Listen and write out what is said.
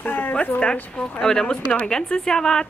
Geburtstag. Aber da mussten wir noch ein ganzes Jahr warten.